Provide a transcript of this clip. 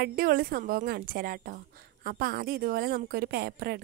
അടിപൊളി സംഭവം കാണിച്ചു തരാം കേട്ടോ. അപ്പോൾ ആദ്യം ഇതുപോലെ നമുക്കൊരു പേപ്പർ.